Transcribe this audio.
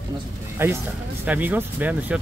Ahí está, amigos, vean, estoy.